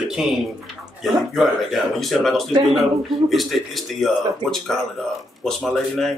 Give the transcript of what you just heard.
The king. Yeah, you're right down. When you say I'm not gonna sleep with another, it's the what you call it? What's my lady name?